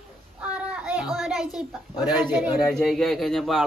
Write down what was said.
ഒരാഴ്ച ഇപ്പൊ. ഒരാഴ്ച കഴിഞ്ഞപ്പോൾ.